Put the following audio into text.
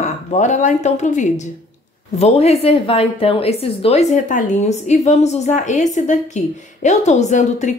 Bora lá então pro vídeo. Vou reservar então esses dois retalhinhos e vamos usar esse daqui. Eu tô usando o tricô.